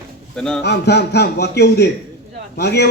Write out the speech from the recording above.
त्यांना. थांब थांब थांब, वाक्य होऊ दे. मागे.